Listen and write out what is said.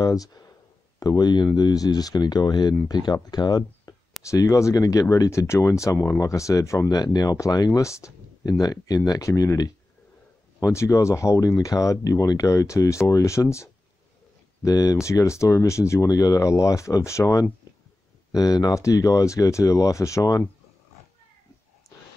Cards. But what you're going to do is you're just going to go ahead and pick up the card. So you guys are going to get ready to join someone, like I said, from that now playing list in that community. Once you guys are holding the card, you want to go to story missions. Then once you go to story missions, you want to go to A Life of Shine. And after you guys go to A Life of Shine,